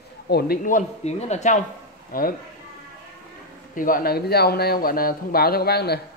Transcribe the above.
Ổn định luôn, tiếng rất là trong. Đấy. Thì gọi là cái video hôm nay em gọi là thông báo cho các bác này.